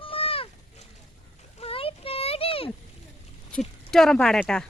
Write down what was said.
ചുറ്റോറം പാടേട്ടാ.